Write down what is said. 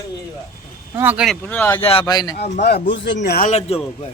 હું ઘણી પૂછો આજે આ ભાઈને. આ મારા ભૂસિંગની હાલત જોવો ભાઈ.